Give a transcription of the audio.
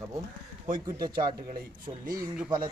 பொய்க்குற்றச்சாட்டுகளை சொல்லி இங்கு பல